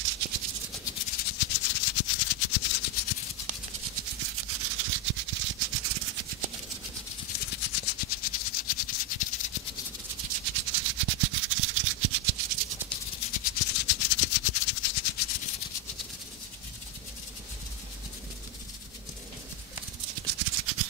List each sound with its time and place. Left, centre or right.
0.0 s maraca: right
0.8 s maraca: left
3.4 s rub: right
7.2 s maraca: left
10.1 s maraca: right
12.9 s maraca: left
20.0 s music: right